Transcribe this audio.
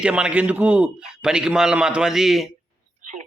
మనకెందుకు పనికి మాలిన మతం అది.